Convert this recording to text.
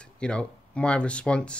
You know, my response.